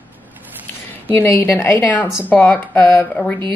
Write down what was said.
You need an 8-ounce block of reduced